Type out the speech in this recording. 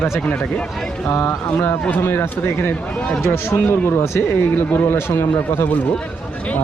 বেচা কেনাটাকে। আমরা প্রথমে রাস্তাতে এখানে একজোড়া সুন্দর গরু আছে, এইগুলো গরুওয়ালার সঙ্গে আমরা কথা বলবো।